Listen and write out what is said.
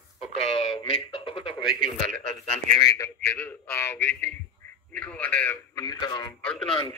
ఒక మీకు తప్పకుండా ఒక వెహికల్ ఉండాలి, అది దాంట్లో ఏమీ డౌట్ లేదు. ఆ వెహికల్ మీకు అంటే అడుగుతున్నాను.